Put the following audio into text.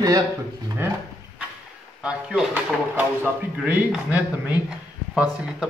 Direto aqui, né? Aqui, ó, para colocar os upgrades, né? Também facilita.